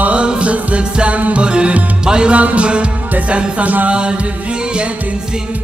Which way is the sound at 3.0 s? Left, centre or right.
Right.